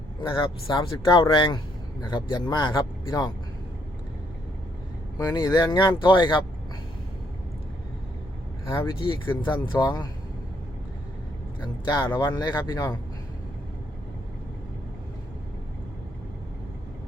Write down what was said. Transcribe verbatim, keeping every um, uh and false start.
นะครับสามสิบเก้าแรงนะครับยันมาครับพี่น้อง มือนี่แรงงานถ้อยครับ หาวิธีขึ้นสั้นสอง กันจ้าละวันเลยครับพี่น้อง